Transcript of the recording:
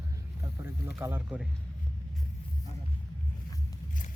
তারপর এগুলো কালার করে।